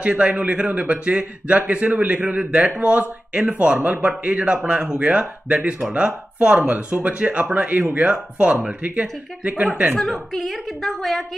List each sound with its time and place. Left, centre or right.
0.0 s speech: right
9.9 s a woman's voice: centre